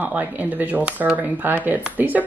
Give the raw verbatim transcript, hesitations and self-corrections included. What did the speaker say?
Not like individual serving packets. These are